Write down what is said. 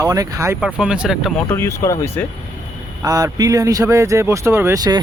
অনেক হাই পারফরমেন্সের একটা মোটর ইউজ করা হয়েছে। আর পিলিয়ন হিসাবে যে বসতে পারবে সে